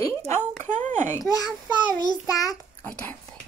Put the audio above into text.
Yeah. Okay. Do we have fairies, Dad? I don't think.